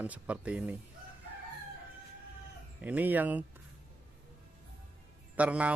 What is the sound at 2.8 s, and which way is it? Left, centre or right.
Speech, centre.